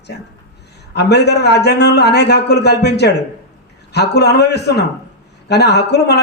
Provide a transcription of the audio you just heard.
అంబేద్కర్ రాజ్యాంగంలో అనేక హక్కులు కల్పించాడు, హక్కులు అనుభవిస్తున్నాం. కానీ ఆ హక్కులు మన